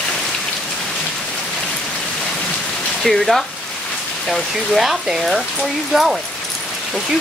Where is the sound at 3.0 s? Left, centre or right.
Centre.